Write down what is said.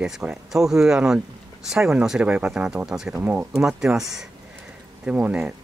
です、これ。豆腐、最後に乗せればよかったなと思ったんですけども、埋まってます。でもね、